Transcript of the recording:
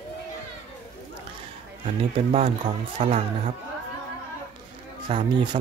อันนี้เป็นบ้านของฝรั่งนะครับ สามีฝ